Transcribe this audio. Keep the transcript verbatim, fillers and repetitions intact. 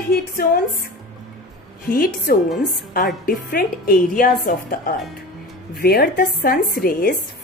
Heat zones? Heat zones are different areas of the earth where the sun's rays